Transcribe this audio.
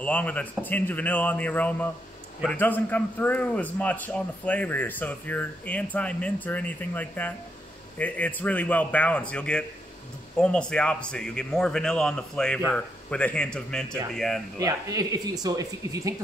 Along with a tinge of vanilla on the aroma, but it doesn't come through as much on the flavor here. So if you're anti-mint or anything like that, it's really well balanced. You'll get almost the opposite. You'll get more vanilla on the flavor with a hint of mint at the end. Yeah, if you think the